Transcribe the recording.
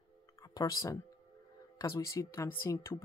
A person. Because we see, I'm seeing two.